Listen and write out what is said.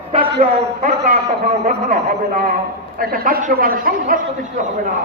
জাতীয় সরকার কখনো গঠন হবে না, একটা কার্যকর সংসদ প্রতিষ্ঠিত হবে না।